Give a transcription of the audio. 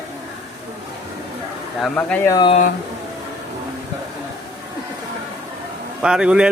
Tama kayo. Pare Gulel.